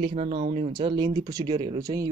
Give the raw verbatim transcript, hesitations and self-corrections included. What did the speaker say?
लेख्न नआउने हुन्छ। लेन्दी प्रोसिडियरहरू चाहिँ।